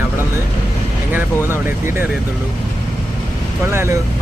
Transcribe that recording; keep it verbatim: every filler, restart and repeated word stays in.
അവിടെ നിന്ന് എങ്ങനെ പോകുന്ന അവിടെ എത്തിയിട്ടേ അറിയത്തുള്ളൂ. കൊള്ളാലോ.